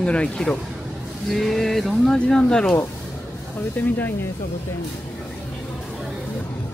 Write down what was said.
ぐらいキロ。どんな味なんだろう。食べてみたいね、サボテン。